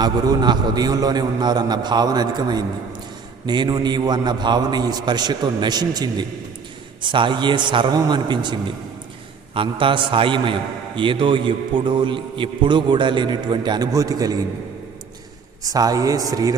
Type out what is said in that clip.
గురువు నా హృదయంలోనే ఉన్నారు అన్న భావన అధికమైంది. నేను నీవు అన్న భావన ఈ స్పర్శతో నశించింది. సాయియే సర్వం అనిపించింది. అంతా సాయిమయం. ఏదో ఎప్పుడూ కూడా లేనటువంటి అనుభూతి కలిగింది. సాయే శ్రీ.